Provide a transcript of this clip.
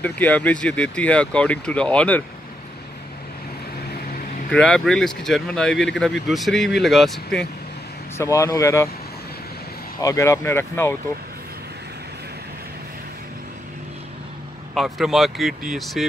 की एवरेज ये देती है according to the owner. Grab rail इसकी जर्मन आई हुई है, लेकिन अभी दूसरी भी लगा सकते हैं सामान वगैरह अगर आपने रखना हो तो। आफ्टर मार्केट ये से।